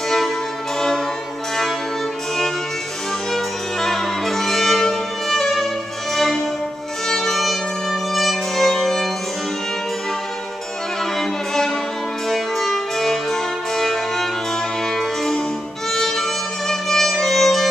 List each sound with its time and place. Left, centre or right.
0.7 s music: centre
3.3 s music: centre
11.1 s music: centre
15.0 s harpsichord: centre
15.9 s violin: centre